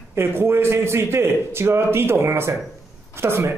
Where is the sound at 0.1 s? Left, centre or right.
Right.